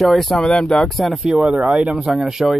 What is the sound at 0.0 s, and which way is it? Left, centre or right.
Speech, centre.